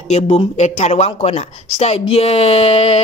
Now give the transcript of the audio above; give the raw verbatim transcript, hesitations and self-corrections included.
Yɛbom yɛtare one corner style biara.